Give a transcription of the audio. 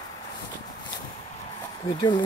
Video.